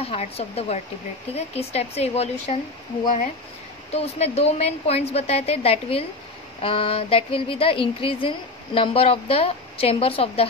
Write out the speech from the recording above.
Hearts of the vertebrate. ठीक है, किस टाइप से इवोल्यूशन हुआ है, तो उसमें दो मेन पॉइंट्स बताए थे, that will be the increase in number of the chambers of the